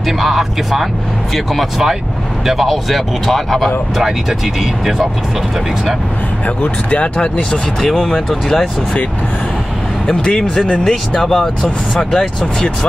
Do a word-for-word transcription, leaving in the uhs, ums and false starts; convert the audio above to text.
Dem A acht gefahren, vier Komma zwei. Der war auch sehr brutal, aber Ja. drei Liter T D I, der ist auch gut flott unterwegs, ne? Ja gut, der hat halt nicht so viel Drehmoment und die Leistung fehlt. In dem Sinne nicht, aber zum Vergleich zum vier zwei.